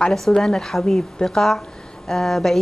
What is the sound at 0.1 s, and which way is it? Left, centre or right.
A woman's voice, centre.